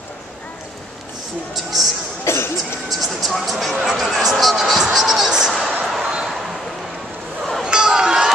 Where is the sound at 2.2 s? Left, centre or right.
Left.